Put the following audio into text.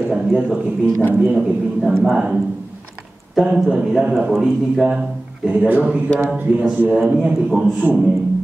Candidatos que pintan bien o que pintan mal, tanto de mirar la política desde la lógica de una ciudadanía que consume.